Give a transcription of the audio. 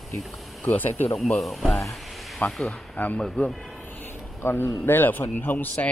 Thì cửa sẽ tự động mở và khóa cửa, mở gương. Còn đây là phần hông xe.